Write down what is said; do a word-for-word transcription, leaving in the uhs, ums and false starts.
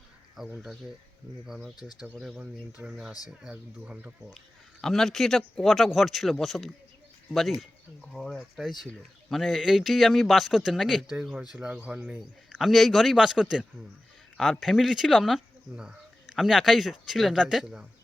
আগুনটাকে নেভানোর চেষ্টা করে এবং নিয়ন্ত্রণে আসে এক দু ঘন্টা পর। আপনার কি এটা কটা ঘর ছিল বসত বাড়ি? ঘর একটাই ছিল। মানে এইটি আমি বাস করতেন নাকি? একটাই ঘর ছিল, আর ঘর নেই। আপনি এই ঘরেই বাস করতেন? হুম। আর ফ্যামিলি ছিল আপনার? না। আপনি একাই ছিলেন রাতে? একাই ছিলাম।